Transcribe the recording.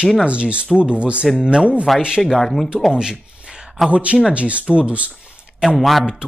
Rotinas de estudo, você não vai chegar muito longe. A rotina de estudos é um hábito.